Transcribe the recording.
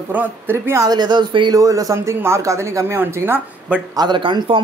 அப்புறம் திருப்பியும் அதில் ஏதாவது ஃபெயிலோ இல்லை சம்திங் மார்க் அதுலேயும் கம்மியாக வந்துச்சிங்கன்னா, பட் அதில் கன்ஃபார்ம்.